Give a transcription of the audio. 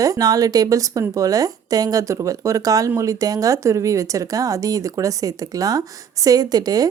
4 table spoon போல் தேங்காய் துருவல், ஒரு கால் மூடி தேங்காய் துருவி வச்சுருக்கேன், அதையும் இது கூட சேர்த்துக்கலாம். சேர்த்துட்டு